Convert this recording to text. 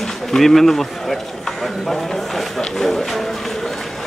మీ మీద.